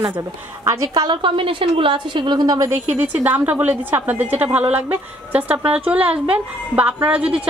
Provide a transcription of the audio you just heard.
যাবে। আর যে কালার কম্বিনেশনগুলো আছে সেগুলো কিন্তু আমরা দেখিয়ে দিচ্ছি, দামটা বলে দিচ্ছি। আপনাদের যেটা ভালো লাগবে জাস্ট আপনারা চলে আসবেন, বা আপনারা যদি